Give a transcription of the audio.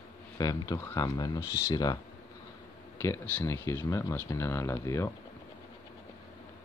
Πέμπτο χαμένο στη σειρά. Και συνεχίζουμε, μας μείναν άλλα δύο.